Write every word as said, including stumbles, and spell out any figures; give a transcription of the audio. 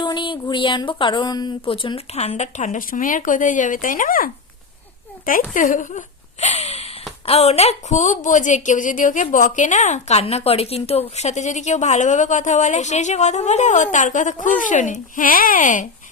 উনি ঘুরিয়ে আনবো, কারণ প্রচন্ড ঠান্ডা, ঠান্ডার সময় আর কোথায় যাবে, তাই না মা? তাই তো। আর ও না খুব বোঝে, কেউ যদি ওকে বকে না কান্না করে, কিন্তু ওর সাথে যদি কেউ ভালোভাবে কথা বলে, সে এসে কথা বলে, ও তার কথা খুব শোনে। হ্যাঁ।